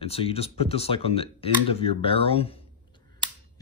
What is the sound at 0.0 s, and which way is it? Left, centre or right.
Speech, centre.